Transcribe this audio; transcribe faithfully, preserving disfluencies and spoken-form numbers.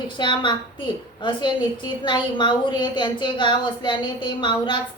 भिक्षा मागतील असे निश्चित नाही. माहूर हे त्यांचे गाव असल्याने ते माहुरात.